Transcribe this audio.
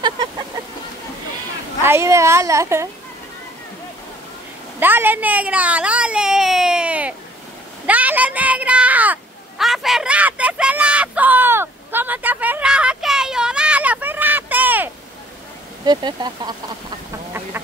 Ahí déjala. Dale, negra, dale. Dale, negra. Aferrate ese lazo. ¿Cómo te aferras a aquello? Dale, aferrate.